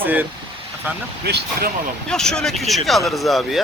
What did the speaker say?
Efendim? 5 litre mi alalım? Yok, şöyle küçük alırız abi ya.